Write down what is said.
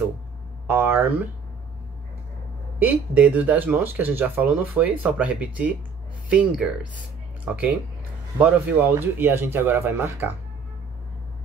Arm. E dedos das mãos, que a gente já falou, não foi? Só para repetir, fingers, ok? Bora ouvir o áudio e a gente agora vai marcar.